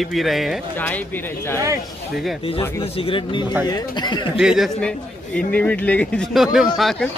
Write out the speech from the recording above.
P रहे हैं। चाय पी रहे, चाय। ठीक है। तेजस ने सिगरेट नहीं ली है। तेजस ने इन्नी मिनट लेके जिन्होंने।